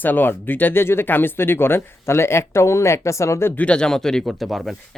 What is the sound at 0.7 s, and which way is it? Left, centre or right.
Speech, left.